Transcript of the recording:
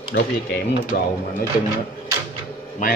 Đốt với kẽm đốt đồ mà nói chung á. May.